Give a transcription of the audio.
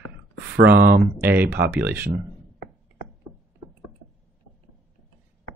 from a population.